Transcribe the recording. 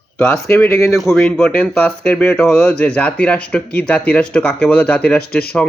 তো আজকের ভিডিও কিন্তু খুবই ইম্পর্টেন্ট। তো আজকের ভিডিওটা হলো যে জাতিরাষ্ট্র কি, জাতিরাষ্ট্র কাকে বলে, জাতিরাষ্ট্রের।